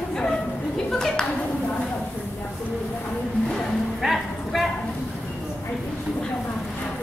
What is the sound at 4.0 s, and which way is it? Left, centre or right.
Music, centre.